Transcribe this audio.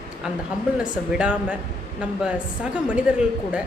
அந்த ஹம்பிள்னஸை விடாமல் நம்ம சக மனிதர்கள் கூட.